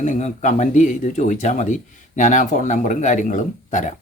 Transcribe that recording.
നിങ്ങൾ കമൻറ്റ് ചെയ്ത് ചോദിച്ചാൽ മതി. ഞാൻ ആ ഫോൺ നമ്പറും കാര്യങ്ങളും തരാം.